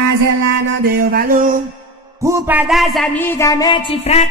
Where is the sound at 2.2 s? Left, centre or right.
Centre.